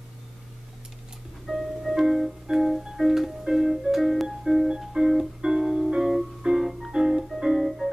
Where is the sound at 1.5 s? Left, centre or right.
Centre.